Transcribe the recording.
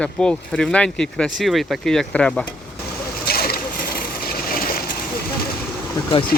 Пол рівненький, красивий, такий, як треба. Така.